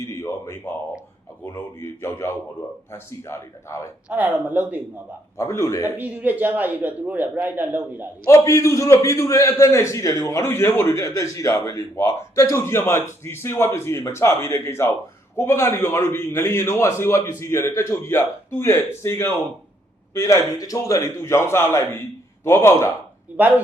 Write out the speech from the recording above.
တွေရောမိန်းမရောအကုန်လုံးဒီယောက်ျားကိုငါတို့ကဖမ်းဆီးထားလိုက်တာဒါပဲ။ အဲ့ဒါတော့မလုပ်သင့်ဘူးနော်ဗျ။ ဘာဖြစ်လို့လဲ။ ပြည်သူတွေကျန်းမာရေးအတွက်သူတို့တွေ bright လုပ်နေတာလေ။ အော်ပြည်သူဆိုတော့ပြည်သူတွေအသက်နဲ့ရှိတယ်လေကွာ။ငါတို့ရဲဘော်တွေလည်းအသက်ရှိတာပဲလေကွာ။တပ်ချုပ်ကြီးကမှဒီဆေးဝါးပစ္စည်းတွေမချပေးတဲ့ကိစ္စကိုဟိုဘက်ကနေရောငါတို့ဒီငလျင်တုန်းကဆေးဝါးပစ္စည်းတွေလည်းတပ်ချုပ်ကြီးကသူ့ရဲ့ဆေးကန်းကိုပေးလိုက်ပြီးတချို့သက်တွေသူရောင်းစားလိုက်ပြီးတော့ပေါက်တာ။ ဒီဘာလို့